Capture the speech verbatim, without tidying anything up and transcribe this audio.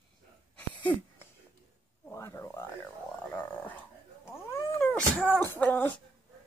Water, water, water. Water.